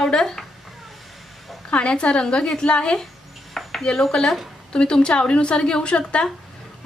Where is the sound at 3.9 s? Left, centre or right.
Centre.